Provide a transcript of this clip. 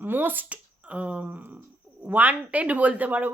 Most wanted বলতে পারো।